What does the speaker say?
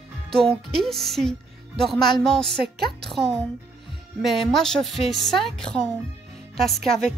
Donc ici, normalement c'est 4 rangs, mais moi je fais 5 rangs parce qu'avec